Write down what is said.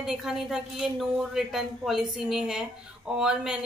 देखा नहीं था कि ये no return policy में है और मैंने।